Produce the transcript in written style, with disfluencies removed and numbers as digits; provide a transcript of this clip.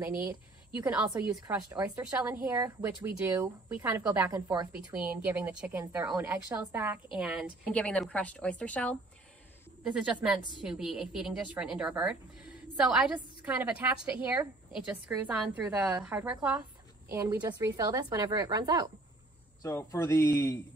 They need. You can also use crushed oyster shell in here, which we do. We kind of go back and forth between giving the chickens their own eggshells back and giving them crushed oyster shell. This is just meant to be a feeding dish for an indoor bird. So I just kind of attached it here. It just screws on through the hardware cloth, and we just refill this whenever it runs out. So for the